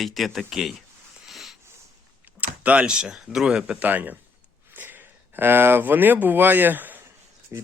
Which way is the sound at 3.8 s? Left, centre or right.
Right.